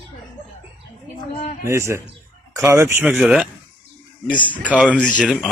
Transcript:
Neyse. Kahve pişmek üzere. Biz kahvemizi içelim.